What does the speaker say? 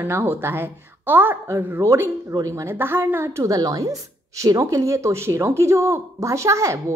होता है। और रोरिंग, रोरिंग माने दहाड़ना, to the lions, शेरों के लिए, तो शेरों की जो भाषा है वो।